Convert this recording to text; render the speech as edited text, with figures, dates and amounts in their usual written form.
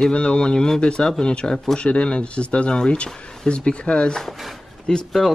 Even though when you move this up and you try to push it in, it just doesn't reach, is because these belts.